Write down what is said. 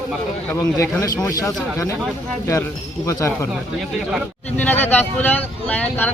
এবং যেখানে সমস্যা আছে ওখানে এর উপচার করবে। 3 দিন আগে গাছ পড়ে। কারেন্ট।